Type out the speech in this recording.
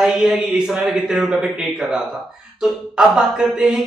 ये है कि इस समय में कितने रुपए पे ट्रेड कर रहा था। तो अब बात करते हैं।